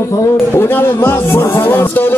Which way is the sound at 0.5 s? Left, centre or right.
Left.